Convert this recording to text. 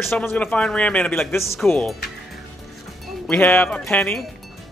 Someone's gonna find Ram Man and be like, this is cool. We have a penny.